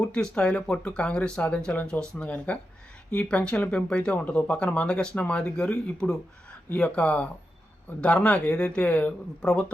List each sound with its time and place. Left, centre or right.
0.0 s speech: centre